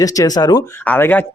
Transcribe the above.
చేశారు. అలాగే.